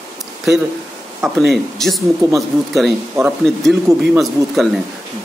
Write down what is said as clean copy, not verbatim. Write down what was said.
फिर अपने जिस्म को मजबूत करें और अपने दिल को भी मजबूत कर लें।